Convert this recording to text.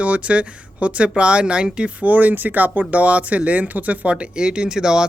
হচ্ছে প্রায় 94 ইঞ্চি কাপড় দেওয়া আছে, লেন্থ হচ্ছে 48 ইঞ্চি দেওয়া।